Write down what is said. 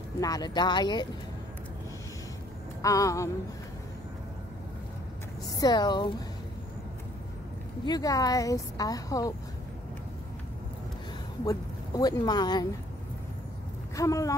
not a diet. So you guys, I hope wouldn't mind coming along.